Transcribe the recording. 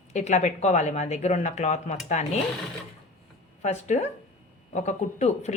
ఇట్లా పెట్టుకోవాలి మన దగ్గర ఉన్న క్లాత్ మొత్తాన్ని. ఫస్ట్ ఒక కుట్టు.